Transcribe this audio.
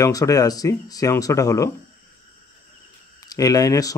অংশটায় আসছি, সে অংশটা হলো এই লাইনের।